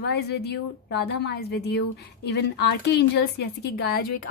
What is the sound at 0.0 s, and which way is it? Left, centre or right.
A woman's voice, left.